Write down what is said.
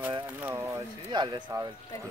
No, sí, ya le sabe.